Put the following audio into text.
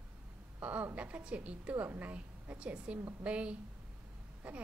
Đã phát triển ý tưởng này, phát triển CMP, phát hành.